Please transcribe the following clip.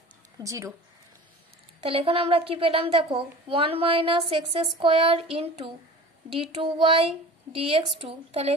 0। তাহলে এখানে আমরা কি পেলাম দেখো, one minus x square into d two y dx two। তাহলে।